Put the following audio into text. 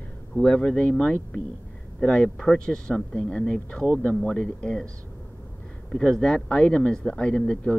whoever they might be, that I have purchased something and they've told them what it is. Because that item is the item that goes